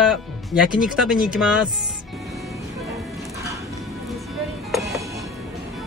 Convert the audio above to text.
焼肉食べに行きます。